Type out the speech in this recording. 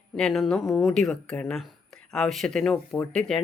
ഞാനൊന്ന് മൂടി വെക്കണം. ആവശ്യത്തിന് ഉപ്പിട്ട്.